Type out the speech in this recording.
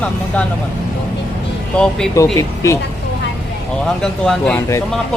Ma'am, magkano, ma'am? 250. 250. Oh, hanggang 200. 200. So mga